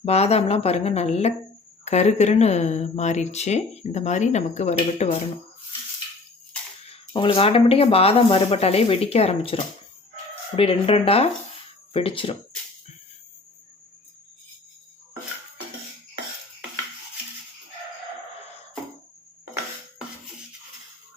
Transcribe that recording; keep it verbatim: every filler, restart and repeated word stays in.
பாதாம்லாம் பாருங்கள், நல்லா கருகருன்னு மாறிடுச்சு. இந்த மாதிரி நமக்கு வறுபட்டு வரணும். உங்களுக்கு ஆட்டோமேட்டிக்காக பாதாம் வறுபட்டாலே வெடிக்க ஆரம்பிச்சிடும். அப்படி ரெண்டு ரெண்டாக வெடிச்சிரும்.